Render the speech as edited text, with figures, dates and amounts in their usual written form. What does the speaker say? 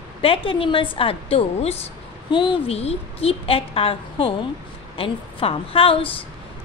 Pet animals are those whom we keep at our home and farmhouse.